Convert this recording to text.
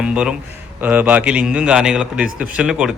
നമ്പറും ബാക്കി ലിങ്കും കാര്യങ്ങളൊക്കെ ഡിസ്ക്രിപ്ഷനിൽ കൊടുക്കാം.